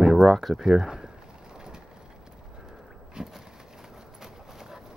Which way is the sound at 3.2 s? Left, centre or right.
Centre.